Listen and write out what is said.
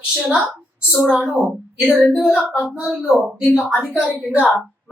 దక్షిణ సూడాను. ఇది 2014లో దీంట్లో అధికారికంగా.